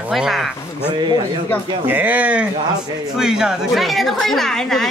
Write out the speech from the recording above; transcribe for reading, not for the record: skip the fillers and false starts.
可以辣。耶，试一下这个。那现在都可以来。